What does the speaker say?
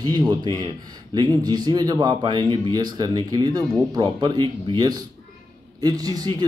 ही होते हैं। लेकिन जीसी में जब आप आएंगे बीएस करने के लिए तो वो प्रॉपर एक बीएस एचईसी के।